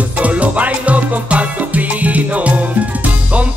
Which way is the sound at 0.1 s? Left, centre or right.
Right.